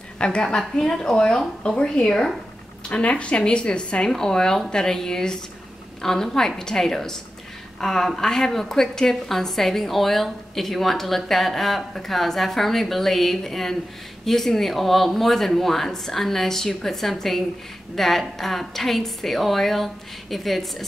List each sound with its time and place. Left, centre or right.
0.2 s a woman's voice: left
2.9 s a woman's voice: left; by 20.6 s centre